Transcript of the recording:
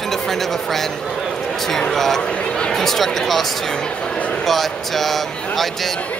A friend of a friend to construct the costume, but I did.